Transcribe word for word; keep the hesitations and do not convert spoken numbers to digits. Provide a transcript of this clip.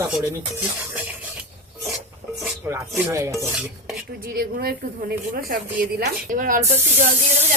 করে নিচ্ছি, রাত্রি হয়ে গেছে আজকে। একটু জিরে গুঁড়ো, একটু ধনে গুঁড়ো সব দিয়ে দিলাম। এবার অল্প একটু জল দিয়ে দেবো।